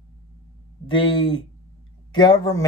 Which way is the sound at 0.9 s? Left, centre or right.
Centre.